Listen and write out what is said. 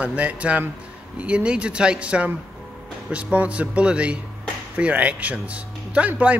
That you need to take some responsibility for your actions. Don't blame